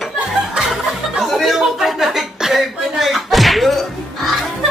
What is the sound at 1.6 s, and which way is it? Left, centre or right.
Chuckle, centre.